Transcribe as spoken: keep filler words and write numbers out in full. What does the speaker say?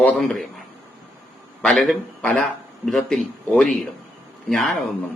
സ്വാതന്ത്ര്യമാണ്. പലരും പല വിധത്തിൽ ഓരിയിടും. ഞാനതൊന്നും.